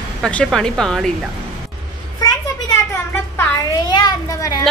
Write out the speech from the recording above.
പക്ഷെ പണി പാളില്ല. ഫ്രണ്ട്സ്, അപ്പൊ ഇതാട്ടോ നമ്മുടെ പഴയ എന്താ പറയാ.